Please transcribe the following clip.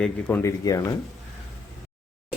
കൊണ്ടിരിക്കുകയാണ്.